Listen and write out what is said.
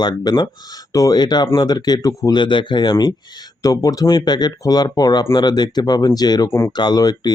লাগবে না। তো এটা আপনাদেরকে একটু খুলে দেখাই আমি। তো প্রথমেই প্যাকেট খোলার পর আপনারা দেখতে পাবেন যে এরকম কালো একটি